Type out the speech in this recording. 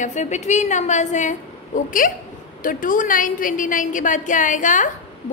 या फिर between numbers हैं। ओके, तो 2, 9, 29 के बाद क्या आएगा?